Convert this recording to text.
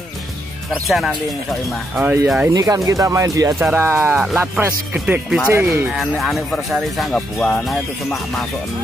Kerja nanti ini Soimah. Oh iya, ini kan kita main di acara Latpres Gedek BC. Anniversary Sangga Buana itu cuma masuk.